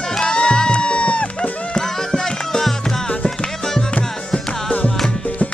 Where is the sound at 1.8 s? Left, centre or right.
Centre.